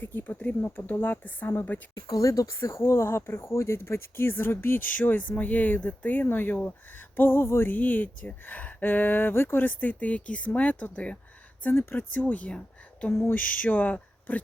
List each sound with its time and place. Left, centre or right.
0.0 s speech: left
2.0 s speech: left; by 11.2 s centre
11.7 s speech: left; by 13.1 s centre
13.1 s a sound: left
13.3 s speech: centre